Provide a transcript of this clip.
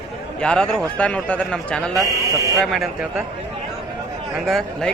ಯಾರಾದರೂ ಹೊಸದಾಗಿ ನೋಡ್ತಾ ಇದ್ರೆ ನಮ್ಮ ಚಾನಲ್ನ ಸಬ್ಸ್ಕ್ರೈಬ್ ಮಾಡಿ ಅಂತ ಹೇಳ್ತಾ, ಹಂಗೆ ಲೈಕ್.